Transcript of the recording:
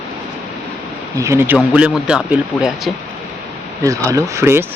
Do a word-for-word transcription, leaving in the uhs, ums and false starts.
এখানে জঙ্গলের মধ্যে আপেল পড়ে আছে, বেশ ভালো ফ্রেশ।